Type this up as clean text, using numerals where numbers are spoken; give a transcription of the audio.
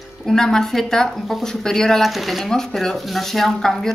Una maceta un poco superior a la que tenemos, pero no sea un cambio.